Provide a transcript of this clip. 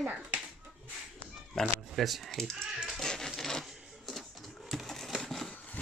أنا بلاتي حيد.